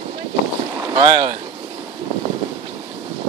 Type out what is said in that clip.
Ouais.